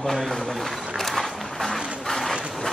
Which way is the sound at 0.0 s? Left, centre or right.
Centre.